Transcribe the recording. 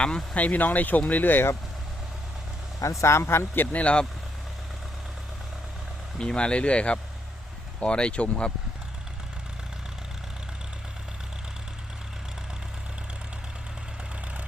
ให้พี่น้องได้ชมเรื่อยๆครับ1,300 1,700นี่แหละครับ มีมาเรื่อยๆครับ พอได้ชมครับ